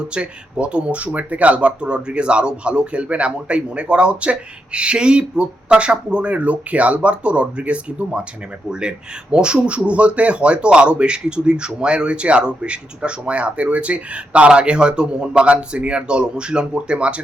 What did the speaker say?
হচ্ছে গত মরশুমের থেকে আলবার্তো রড্রিগেজ আরও ভালো খেলবেন এমনটাই মনে করা হচ্ছে। সেই প্রত্যাশা পূরণের লক্ষ্যে আলবার্তো রড্রিগেজ কিন্তু মাঠে নেমে পড়লেন। মরশুম শুরু হতে হয়তো আরও বেশ কিছুদিন সময় রয়েছে, আরও বেশ কিছুটা সময় হাতে রয়েছে। তার আগে হয়তো মোহনবাগান সিনিয়র দল অনুশীলন করতে মাঠে